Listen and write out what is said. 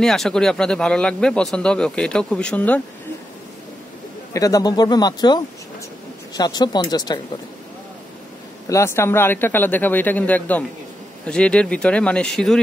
আশা করি আপনাদের ভালো লাগবে, পছন্দ হবে। ওকে, এটাও খুবই সুন্দর, এটার দাম পড়বে মাত্র 750 টাকা করে। লাস্ট আমরা আরেকটা কালার দেখাবো, এটা কিন্তু একদম রেডের ভিতরে, মানে সিঁদুরি।